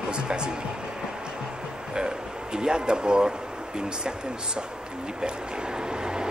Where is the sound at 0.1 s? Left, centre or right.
Right.